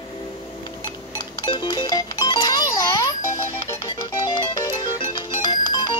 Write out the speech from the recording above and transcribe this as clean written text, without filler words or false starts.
Tyler.